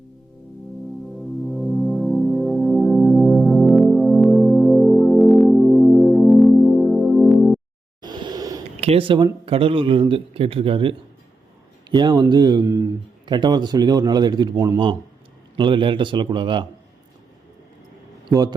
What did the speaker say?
கேசவன் கடலூர்லேருந்து கேட்டிருக்காரு, ஏன் வந்து கெட்ட வார்த்தை சொல்லி தான் ஒரு நல்லதை எடுத்துகிட்டு போகணுமா, நல்லதை டேரெக்டாக சொல்லக்கூடாதா?